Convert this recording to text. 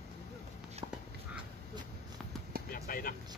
Miyatay na.